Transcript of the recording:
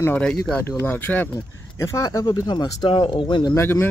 And all that, you got to do a lot of traveling. If I ever become a star or win the Mega Millions,